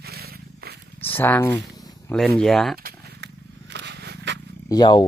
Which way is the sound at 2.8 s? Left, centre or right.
Right.